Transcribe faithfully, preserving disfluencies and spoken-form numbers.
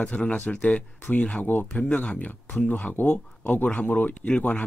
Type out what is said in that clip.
드러났을 때 부인하고 변명하며 분노하고 억울함으로 일관하며.